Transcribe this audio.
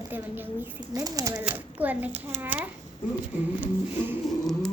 แต่มันยังมีสิ่งด้านในมารบกวนนะคะ